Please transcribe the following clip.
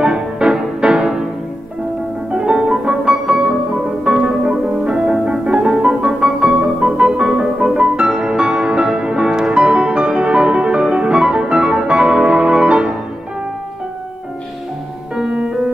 (no speech)